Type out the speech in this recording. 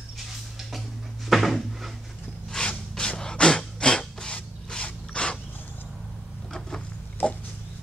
(no speech)